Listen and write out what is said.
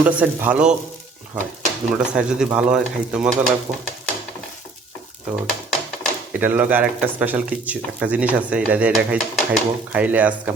দুটো সাইড ভালো হয়, দুটোটা সাইড যদি ভালো হয় খাইতে মজা লাগবো। তো এটার লগে আর একটা স্পেশাল কিছু একটা জিনিস আছে, এটা দিয়ে এটা খাইবো, খাইলে আজকে।